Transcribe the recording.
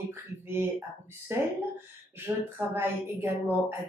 Privé à Bruxelles. Je travaille également à